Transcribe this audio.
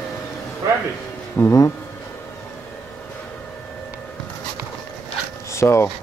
Perfect. So.